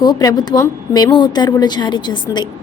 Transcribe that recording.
ప్రభుత్వం మెమో ఉత్తర్వులు జారీ చేసింది.